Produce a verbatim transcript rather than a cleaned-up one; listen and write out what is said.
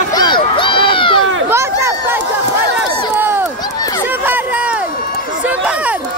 Вот так, Петя, хорошо! Сывӕрай! Сывӕр!